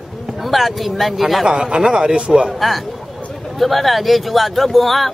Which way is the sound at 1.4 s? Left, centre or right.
Centre.